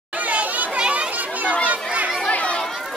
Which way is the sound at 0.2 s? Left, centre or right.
Right.